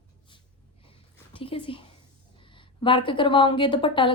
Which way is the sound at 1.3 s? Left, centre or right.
Centre.